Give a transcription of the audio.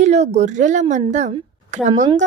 గొర్రెల మంద క్రమంగా.